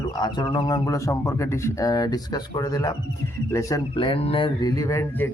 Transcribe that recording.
আচরণ অঙ্গাঙ্গগুলো সম্পর্কে ডিসকাস করে দিলাম। লেসন প্ল্যানের রিলিভেন্ট যে